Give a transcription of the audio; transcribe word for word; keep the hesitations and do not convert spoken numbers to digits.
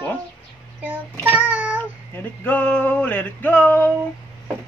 Oh. Let it go, let it go.